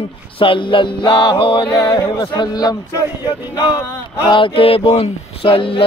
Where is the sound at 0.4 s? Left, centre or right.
Left.